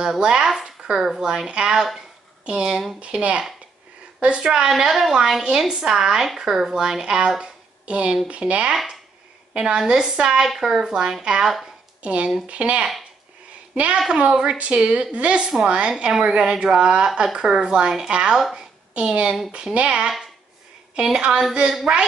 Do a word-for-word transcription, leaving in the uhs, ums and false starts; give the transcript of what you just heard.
Left, curved line out, in, connect. Let's draw another line inside, curved line out, in, connect. And on this side, curved line out, in, connect. Now come over to this one and we're going to draw a curved line out, in, connect. And on the right